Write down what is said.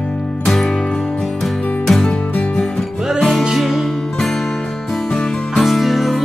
But Angie, I still